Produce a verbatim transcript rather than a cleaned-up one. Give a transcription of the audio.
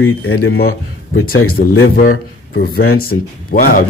Edema, protects the liver, prevents and wow.